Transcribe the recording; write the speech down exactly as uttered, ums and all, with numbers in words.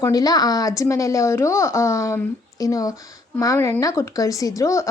ಕೊಂಡಿಲ್ಲ. ಆ ಅಜ್ಜಿ ಮನೆಯಲ್ಲಿ ಅವರು ಏನು ಮಾವಿನ ಹಣ್ಣನ್ನ ಕೊಟ್ಟು ಕಳಿಸಿದ್ರು.